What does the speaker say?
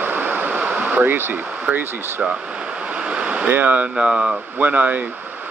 Crazy, crazy stuff. And when I